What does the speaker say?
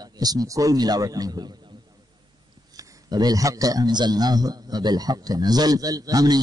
इसमें कोई मिलावट नहीं हुई। वबिल हक़ अंज़लनाहु वबिल हक़ नज़ल, हमने।